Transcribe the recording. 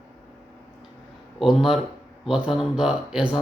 Onlar vatanımda ezan.